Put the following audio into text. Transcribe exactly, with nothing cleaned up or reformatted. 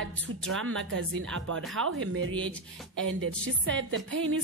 To Drum Magazine about how her marriage ended. She said the pain is